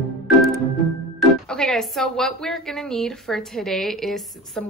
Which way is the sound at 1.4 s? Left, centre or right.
Centre.